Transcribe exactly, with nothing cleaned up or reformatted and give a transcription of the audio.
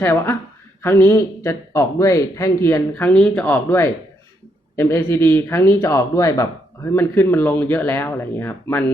ช่ว่าอ่ะครั้งนี้จะออกด้วยแท่งเทียน ครั้งนี้จะออกด้วย เอ็ม เอ ซี ดี ครั้งนี้จะออกด้วยแบบเฮ้ยมันขึ้นมันลงเยอะแล้วอะไรเงี้ยครับมัน